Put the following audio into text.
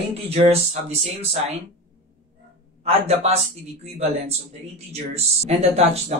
Integers have the same sign. Add the positive equivalents of the integers and attach the